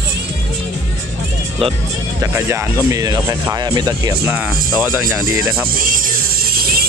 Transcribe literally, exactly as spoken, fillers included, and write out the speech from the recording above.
รถจักรยานก็มีนะครับคล้ายๆมีตะเกียบหน้าแต่ว่าตั้งอย่างดีนะครับ